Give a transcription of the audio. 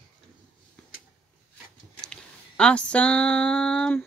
Awesome.